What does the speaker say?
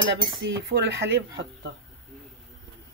هلا بس يفور الحليب بحطه.